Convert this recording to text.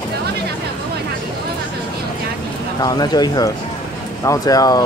好，那就一盒，然后只要。